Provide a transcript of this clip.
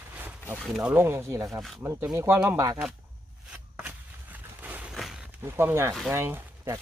เอาขึ้นเอาลงอย่างนี้แหละครับ มันจะมีความลำบากครับ มีความยากไงจาก